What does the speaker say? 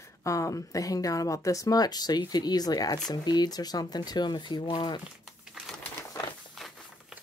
They hang down about this much, so you could easily add some beads or something to them if you want.